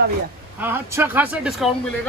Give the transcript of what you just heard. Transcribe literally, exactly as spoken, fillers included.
भैया। हाँ, अच्छा खासा डिस्काउंट मिलेगा।